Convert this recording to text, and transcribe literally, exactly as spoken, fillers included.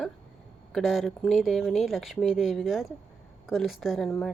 ఇక్కడ రుక్మిణీదేవిని లక్ష్మీదేవిగా కొలుస్తారనమాట.